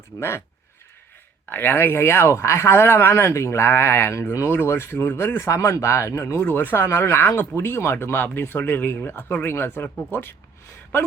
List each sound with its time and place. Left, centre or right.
0.2 s speech: left
1.5 s speech: left
6.4 s speech: left